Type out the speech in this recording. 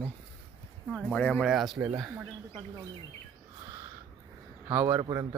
मळ्या मळ्या असलेला. हा वरपर्यंत.